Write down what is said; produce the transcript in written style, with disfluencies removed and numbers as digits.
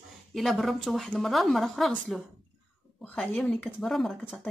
الا برمتو واحد المرة، المرة أخرى غسلوه، واخا هي ملي كتبرم راه كتعطي.